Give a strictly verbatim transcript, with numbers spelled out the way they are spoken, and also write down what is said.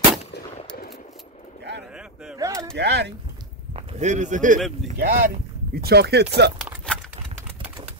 Got it. Got it. Got him. A hit is a hit. Got him. We chalk hits up.